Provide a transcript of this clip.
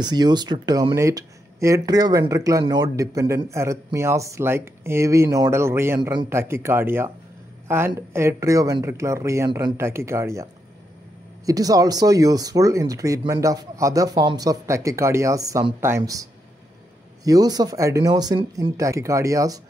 Is used to terminate atrioventricular node dependent arrhythmias like AV nodal reentrant tachycardia and atrioventricular reentrant tachycardia. It is also useful in the treatment of other forms of tachycardias sometimes. Use of adenosine in tachycardias.